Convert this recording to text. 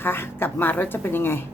คะกลับมาแล้วจะเป็นยังไง